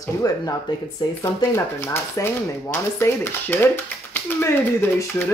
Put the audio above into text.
Do it. Now, if they could say something that they're not saying, they want to say, they should. Maybe they shouldn't.